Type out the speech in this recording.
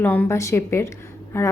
লম্বা শেপের। আর।